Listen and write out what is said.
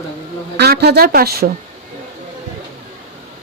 8500।